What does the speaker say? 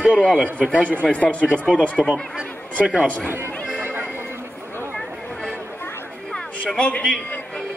Zbioru, ale że Kaziu jest najstarszy gospodarz, to wam przekażę. Szanowni.